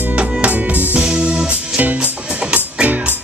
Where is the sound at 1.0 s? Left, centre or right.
Right.